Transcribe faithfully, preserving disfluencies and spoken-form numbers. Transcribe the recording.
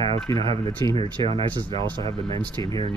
Have, you know, having the team here too. How nice is it to also have the men's team here in